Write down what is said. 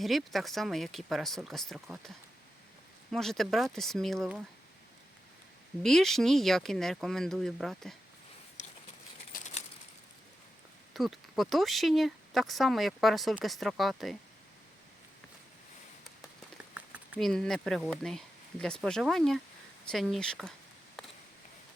Гриб так само, як і парасолька строката. Можете брати сміливо. Більш ніякий не рекомендую брати. Тут потовщення, так само, як парасолька строкатої. Він непригодний для споживання, ця ніжка.